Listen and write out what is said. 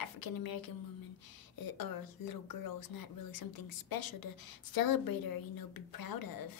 African American woman or little girl is not really something special to celebrate or, you know, be proud of.